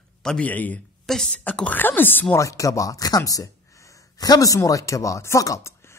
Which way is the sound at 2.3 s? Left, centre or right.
Left.